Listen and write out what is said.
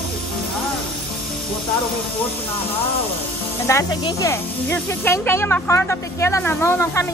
Botaram o reforço na rala. Me dá isso aqui que diz que quem tem uma corda pequena na mão não caminha.